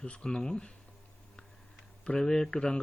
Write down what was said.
చూసుకుందాము. ప్రైవేటు రంగ.